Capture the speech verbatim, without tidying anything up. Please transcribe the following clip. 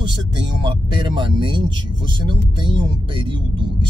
Você tem uma permanente, você não tem um período.